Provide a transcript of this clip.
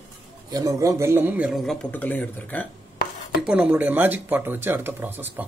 200 gram வெல்லமும் 200 gram பொட்டுக்கல்லையும் எடுத்திருக்கேன். இப்போ நம்மளுடைய மேஜிக் பாட்டை வச்சு அடுத்த ப்ராசஸ் பார்க்கலாம்.